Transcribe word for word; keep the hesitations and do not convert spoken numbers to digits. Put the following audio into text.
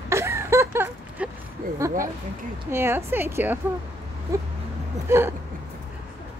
You're all right, thank you. Yeah, thank you.